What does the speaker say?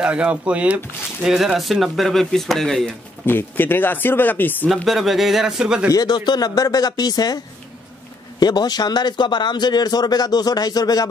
आएगा आपको ये 1080-90 रुपए पीस पड़ेगा ये। ये कितने का? 80 रुपए का पीस। 90 रुपए का, 1080 रुपए। ये दोस्तों 90 रुपए का पीस है। ये बहुत शानदार, इसको आप आराम से 150 रुपए का, 200-250 रुपए का।